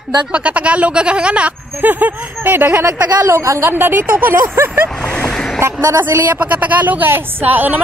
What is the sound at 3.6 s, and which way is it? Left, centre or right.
Speech, right.